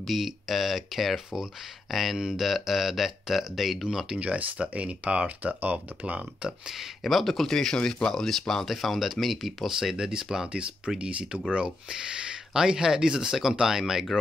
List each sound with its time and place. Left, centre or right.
0.0 s speech: centre
4.2 s speech: right
5.6 s speech: right
6.1 s speech: right
7.0 s speech: centre
9.8 s speech: centre
11.0 s speech: right; by 14.0 s centre